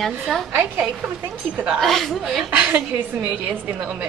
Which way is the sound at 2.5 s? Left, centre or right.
Right.